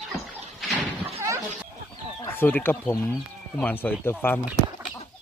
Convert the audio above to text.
สวัสดีครับผมผู้มานซอยอินเตอร์ฟาร์มนะครับ